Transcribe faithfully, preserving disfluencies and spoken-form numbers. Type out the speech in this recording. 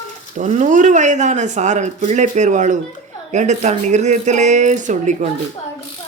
தொண்ணூறு வயதான சாராள் பிள்ளை பெறுவாளோ என்று தன் இருதயத்திலே சொல்லிக்கொண்டு.